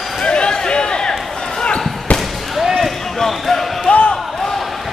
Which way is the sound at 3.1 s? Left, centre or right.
Centre.